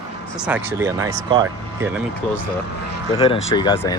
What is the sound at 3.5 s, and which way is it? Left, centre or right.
Speech, centre.